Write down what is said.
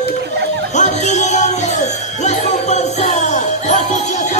Aquí llegamos, la comparsa, Asociación.